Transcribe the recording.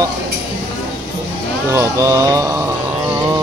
吃火锅。